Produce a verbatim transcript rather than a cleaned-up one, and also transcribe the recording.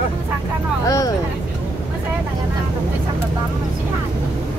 เออ